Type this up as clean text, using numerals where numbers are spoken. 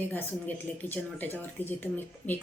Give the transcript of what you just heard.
घासून घेतले किचन ओट्याच्या वरती जिथं मिक्स.